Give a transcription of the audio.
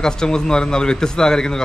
Customers എന്ന് പറയുന്നത് അവർ വ്യത്യസ്തത ആഗ്രഹിക്കുന്ന.